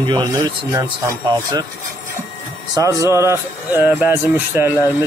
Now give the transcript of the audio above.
Görünür içindən çıxan palçıq. Sadəcə olaraq bəzi müştərilərimiz.